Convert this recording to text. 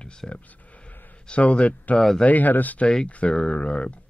Intercepts. So that they had a stake, their